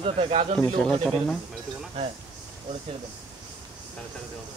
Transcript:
তুমি সেলাই করো না? হ্যাঁ, ওটা ছেড়ে দেন।